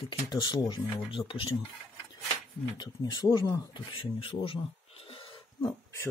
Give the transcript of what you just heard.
Какие-то сложные. Вот, допустим, нет, тут не сложно, тут все не сложно. Ну, все.